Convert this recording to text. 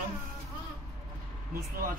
Musluğu.